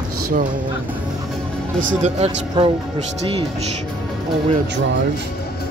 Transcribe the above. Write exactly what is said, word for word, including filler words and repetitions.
So this is the X Pro Prestige all-wheel drive.